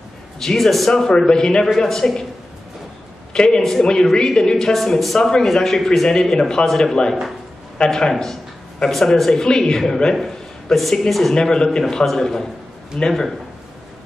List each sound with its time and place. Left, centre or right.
0.4 s speech: centre
3.3 s a man's voice: centre
11.3 s speech: centre